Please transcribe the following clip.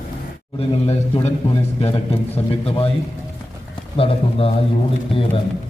ഇവിടങ്ങളിലെ student police കേഡറ്റും സംയുക്തമായി നടത്തുന്ന unity run.